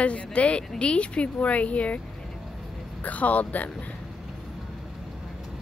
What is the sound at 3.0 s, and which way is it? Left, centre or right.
Speech, left.